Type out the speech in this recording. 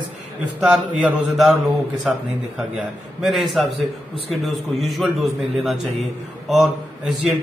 इफ्तार या रोजेदार लोगों के साथ नहीं देखा गया है। मेरे हिसाब से उसके डोज को यूजुअल डोज में लेना चाहिए और SGLT।